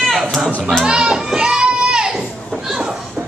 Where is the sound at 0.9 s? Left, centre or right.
Centre.